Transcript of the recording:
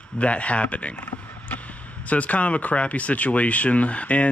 that happening. So it's kind of a crappy situation. And